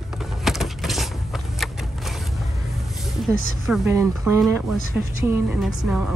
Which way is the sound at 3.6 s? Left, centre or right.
Centre.